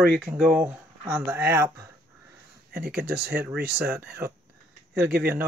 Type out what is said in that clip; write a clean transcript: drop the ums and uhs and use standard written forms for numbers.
Or you can go on the app and you can just hit reset. It'll give you a